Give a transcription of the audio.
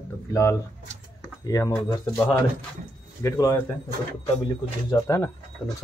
तो फिलहाल ये हम उधर से बाहर गेट को लगा देते हैं, तो कुत्ता बिल्ली कुछ घुस जाता है ना तो नुकसान।